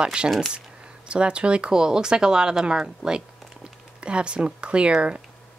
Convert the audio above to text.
Collections. So that's really cool. It looks like a lot of them are like have some clear